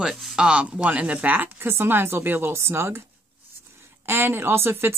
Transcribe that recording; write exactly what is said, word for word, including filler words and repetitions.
Put um, one in the back because sometimes they'll be a little snug. And it also fits.